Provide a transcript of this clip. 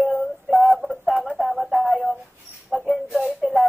Films Club. Magsama-sama tayong mag-enjoy sila.